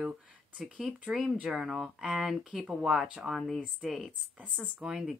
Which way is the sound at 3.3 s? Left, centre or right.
Centre.